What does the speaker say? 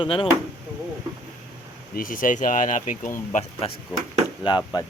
Ano? Oo. 16 ang hanapin kong kasko. Lapad.